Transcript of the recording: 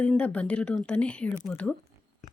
ಬಂದಿರೋದು ಅಂತಲೇ ಹೇಳ್ಬೋದು.